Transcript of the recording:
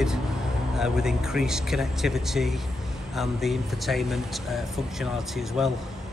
With increased connectivity and the infotainment functionality as well.